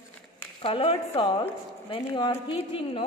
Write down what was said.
Colored salt, when you are heating, no,